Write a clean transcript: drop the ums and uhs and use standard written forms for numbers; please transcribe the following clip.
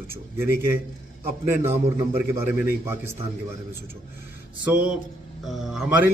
सोचो, यानी कि अपने नाम और नंबर के बारे में नहीं, पाकिस्तान के बारे में सोचो। सो हमारे।